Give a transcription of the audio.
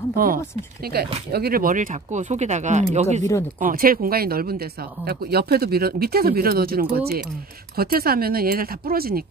한번 해봤으면 좋겠다. 그러니까 여기를 머리를 잡고 속에다가 여기 밀어넣고. 제일 공간이 넓은 데서 그래갖고 옆에도 밑에서 밀어 넣어주는 거지. 겉에서 하면은 얘들 다 부러지니까.